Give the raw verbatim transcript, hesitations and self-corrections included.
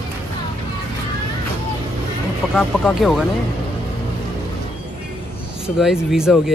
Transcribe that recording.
पका पका के होगा ना। So guys visa हो गया।